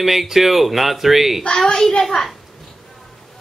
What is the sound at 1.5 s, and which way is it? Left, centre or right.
Speech, centre.